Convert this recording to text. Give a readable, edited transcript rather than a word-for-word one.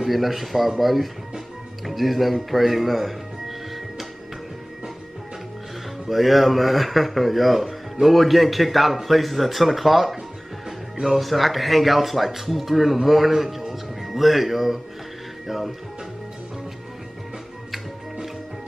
Be an extra 5 bodies. In Jesus' name we pray, amen. But yeah, man, yo, no one getting kicked out of places at 10 o'clock. You know what I'm saying? I can hang out till like 2, 3 in the morning. Yo, it's gonna be lit, yo. Yo.